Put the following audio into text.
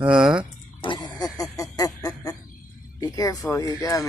Huh? Be careful, he got me.